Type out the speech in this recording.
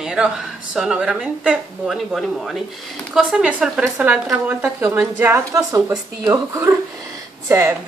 Nero, sono veramente buoni buoni buoni. Cosa mi ha sorpreso l'altra volta che ho mangiato sono questi yogurt, cioè.